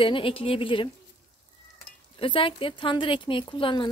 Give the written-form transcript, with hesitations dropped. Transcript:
Üzerine ekleyebilirim. Özellikle tandır ekmeği kullanmanız.